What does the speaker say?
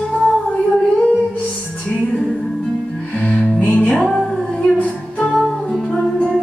Листья меняют тополь.